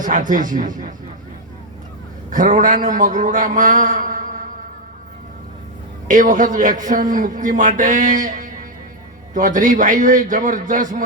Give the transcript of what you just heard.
સાથે છીએ. ખરોડા અને મગરોડામાં એ વખત વ્યસન મુક્તિ માટે ચૌધરી ભાઈઓએ જબરજસ્ત.